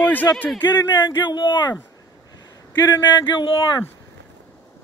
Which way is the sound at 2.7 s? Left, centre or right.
Left.